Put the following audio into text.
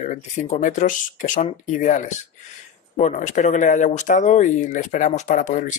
25 metros que son ideales. Bueno, espero que le haya gustado y le esperamos para poder visitar.